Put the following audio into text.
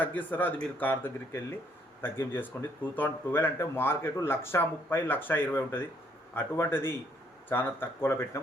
తగ్గిస్తారో అది మీరు కార్ దగ్గరికి వెళ్ళి తగ్గింపు చేసుకోండి. 2012 అంటే మార్కెట్ 1,30,000, 1,20,000 ఉంటుంది. అటువంటిది చాలా తక్కువలో పెట్టినాం.